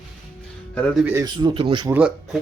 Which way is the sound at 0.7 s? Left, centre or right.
Centre.